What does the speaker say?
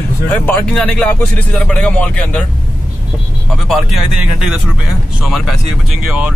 भाई पार्किंग जाने के लिए आपको सीधे से जाना पड़ेगा मॉल के अंदर। वहाँ पे पार्किंग आई थी 1 घंटे के 10 रुपये हैं, सो हमारे पैसे ये बचेंगे और।